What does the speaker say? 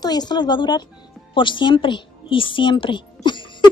Y esto les va a durar por siempre y siempre.